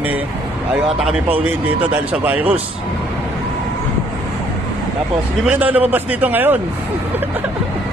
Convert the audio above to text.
Ayaw ata kami pauwi dito dahil sa virus. Tapos, libre daw lumabas dito ngayon.